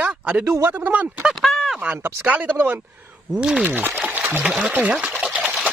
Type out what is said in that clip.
Ada dua teman-teman. Mantap sekali teman-teman. Ini apa ya?